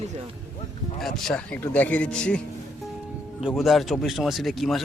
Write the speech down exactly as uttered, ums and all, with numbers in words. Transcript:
আচ্ছা, একটু দেখিয়ে দিচ্ছি যোগুদার চব্বিশ নম্বর সিটে কী মাছ।